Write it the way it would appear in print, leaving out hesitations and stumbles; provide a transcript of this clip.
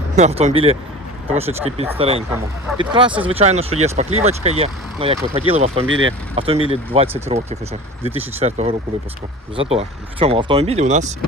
На автомобілі трошечки під старенькому. Підкраси, звичайно, що є, шпаклівочка є. Ну, як ви хотіли, в автомобілі 20 років уже, 2004 року випуску. Зато в цьому автомобілі у нас